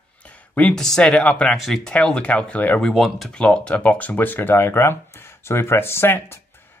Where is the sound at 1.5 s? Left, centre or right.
Centre.